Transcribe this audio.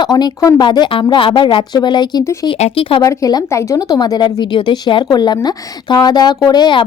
অনেকক্ষণ বাদে আমরা আবার রাত্রেবেলায় কিন্তু সেই একই খাবার খেলাম, তাই জন্য তোমাদের আর ভিডিওতে শেয়ার করলাম না। খাওয়া দাওয়া করে।